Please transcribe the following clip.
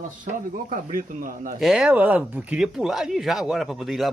Ela sobe igual cabrito na... É, ela queria pular ali já agora pra poder ir lá.